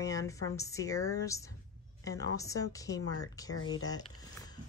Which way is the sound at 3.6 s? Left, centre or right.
Left.